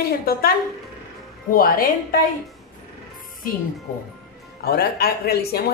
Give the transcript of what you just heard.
En total, 45. Ahora realicemos.